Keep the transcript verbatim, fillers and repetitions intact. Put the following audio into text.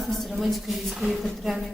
Власності Роменської міської територіальної.